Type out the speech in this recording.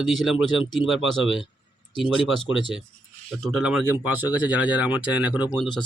দিয়েছিলাম, বলেছিলাম তিনবার পাস হবে, তিনবারই পাস করেছে। তো টোটাল আমার গেম পাস হয়ে গেছে। যারা যারা আমার চ্যানেল এখনও পর্যন্ত।